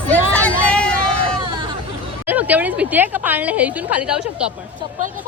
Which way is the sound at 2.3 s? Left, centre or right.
Centre.